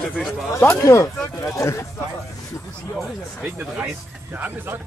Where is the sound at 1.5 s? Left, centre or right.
Left.